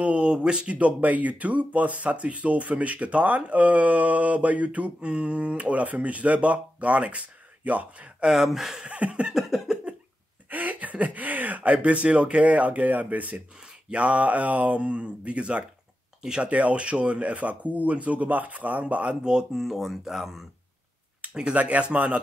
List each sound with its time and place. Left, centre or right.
0.0 s speech: right
0.7 s speech: right
8.3 s speech: centre
8.8 s a sound: right
9.7 s cough: centre
10.5 s speech: right; by 16.4 s centre
16.4 s speech: right
19.2 s speech: centre
21.5 s speech: right